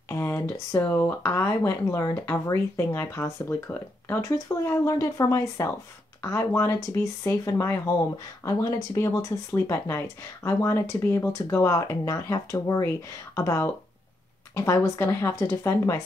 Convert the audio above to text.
And so I went and learned everything I possibly could. Now, truthfully, I learned it for myself. I wanted to be safe in my home. I wanted to be able to sleep at night. I wanted to be able to go out and not have to worry about if I was going to have to defend myself.